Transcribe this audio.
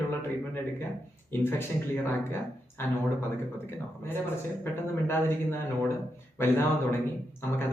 Treatment എടുക്കുക, infection clear ആക്കുക, ആ നോഡ് പതുക്കെ പതുക്കെ നോർമൽ. നേരെ മറിച്ച് പെട്ടെന്ന് മിണ്ടാതിരിക്കുന്ന ആ നോഡ് വലുതാവാൻ തുടങ്ങി, നമുക്കത്.